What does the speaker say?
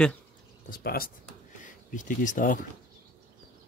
Das passt. Wichtig ist auch,